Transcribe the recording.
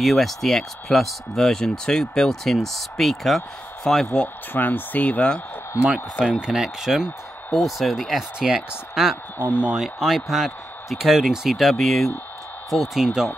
USDX Plus version 2, built-in speaker, 5-watt transceiver, microphone connection. Also the FTX app on my iPad, decoding CW, 14.